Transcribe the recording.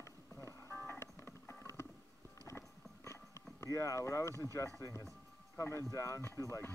Yeah, what I was suggesting is coming down through like